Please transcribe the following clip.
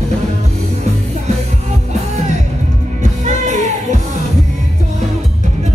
ใจเอาไป ติดว่าพี่จน